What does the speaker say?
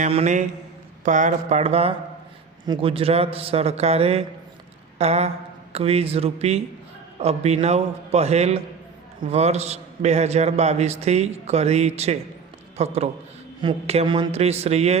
એમને પાર પાડવા ગુજરાત સરકારે આ ક્વિઝરૂપી અભિનવ પહેલ વર્ષ 2022થી કરી છે. ફકરો. મુખ્યમંત્રીશ્રીએ.